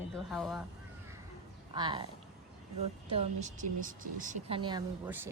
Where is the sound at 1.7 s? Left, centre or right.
Centre.